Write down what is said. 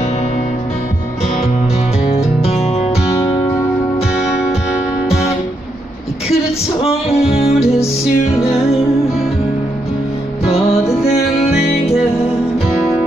You could have told her sooner rather than later.